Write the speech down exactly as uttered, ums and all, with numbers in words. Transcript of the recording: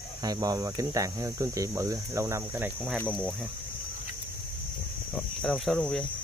Hai bò mà kính tàn ha chú anh chị, bự lâu năm, cái này cũng hai ba mùa ha. Ở trong số luôn quý.